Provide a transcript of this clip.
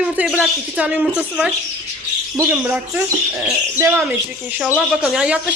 Yumurtayı bıraktı. İki tane yumurtası var. Bugün bıraktı. Devam edecek inşallah. Bakalım yani yaklaşık.